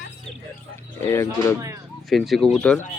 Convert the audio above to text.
এই এক জোড়া ফেন্সি কবুতর।